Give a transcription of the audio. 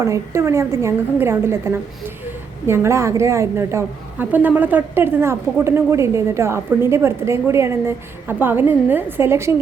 8 മണിയാകുമ്പോൾ ഞങ്ങൾക്കും ഗ്രൗണ്ടിലെത്തണം. ഞങ്ങളെ ആഗ്രഹമായിരുന്നു കേട്ടോ. അപ്പം നമ്മളെ തൊട്ടടുത്ത് നിന്ന് അപ്പുക്കുട്ടനും കൂടി ഉണ്ടായിരുന്നു കേട്ടോ. അപ്പുണ്ണിന്റെ ബർത്ത്ഡേയും കൂടിയാണെന്ന്. അപ്പോൾ അവനിന്ന് സെലക്ഷൻ.